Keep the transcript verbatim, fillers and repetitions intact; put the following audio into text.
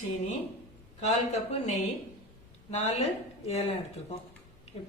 சீனி, கால் கப்பு நெய், நாலு ஏலம் எடுத்துருக்கோம். இப்போ.